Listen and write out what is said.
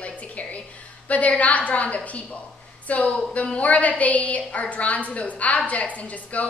like to carry, but they're not drawn to people. So the more that they are drawn to those objects and just go